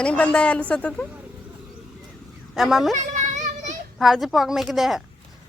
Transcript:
નહીં બંધાયેલું છે તું કે? એ મમ્મી, ફાળજી પગ મેકી દે.